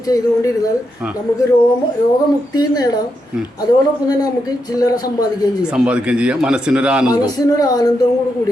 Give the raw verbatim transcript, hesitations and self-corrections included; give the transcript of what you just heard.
ചെയ്തുകൊണ്ടിരുന്നാൽ നമുക്ക് രോമ രോഗമുക്തിയും നേടാം. അതോടൊപ്പം തന്നെ നമുക്ക് ചില്ലറ സമ്പാദിക്കുകയും ചെയ്യാം. സമ്പാദിക്കുകയും ചെയ്യാം. മനസ്സിനൊരു ആനന്ദം. മനസ്സിനൊരു ആനന്ദവും കൂടി കൂടി.